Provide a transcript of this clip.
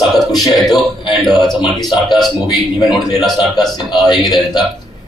ಸಖತ್ ಖುಷಿ ಆಯ್ತು. And it's multi star cast movie. ನೀವೇ ನೋಡಿದ್ರಿ ಎಲ್ಲ ಸ್ಟಾರ್ ಕಾಸ್ಟ್ ಹೆಂಗಿದೆ ಅಂತ.